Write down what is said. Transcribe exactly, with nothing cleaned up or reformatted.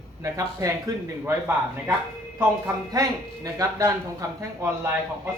นะครับแพงขึ้น หนึ่งร้อย บาทนะครับ ทองคำแท่งนะครับด้านทองคำแท่งออนไลน์ของออส